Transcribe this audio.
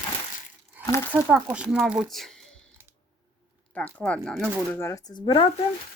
Ну, це також, мабуть. Так, ладно, не буду зараз це збирати.